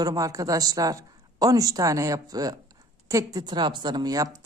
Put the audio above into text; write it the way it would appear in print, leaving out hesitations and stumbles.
Arkadaşlar 13 tane tekli trabzanımı yaptım.